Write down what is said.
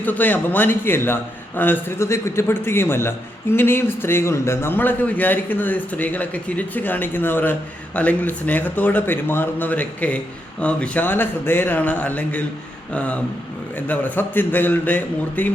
സ്ത്രീത്വത്തെ അപമാനിക്കുകയല്ല, സ്ത്രീത്വത്തെ കുറ്റപ്പെടുത്തുകയുമല്ല. ഇങ്ങനെയും സ്ത്രീകളുണ്ട്. നമ്മളൊക്കെ വിചാരിക്കുന്നത് സ്ത്രീകളൊക്കെ ചിരിച്ച് കാണിക്കുന്നവർ അല്ലെങ്കിൽ സ്നേഹത്തോടെ പെരുമാറുന്നവരൊക്കെ വിശാല ഹൃദയരാണ്, അല്ലെങ്കിൽ എന്താ പറയുക, സത്ചിന്തകളുടെ മൂർത്തി.